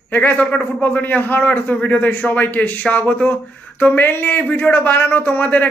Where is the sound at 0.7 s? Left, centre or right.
Left.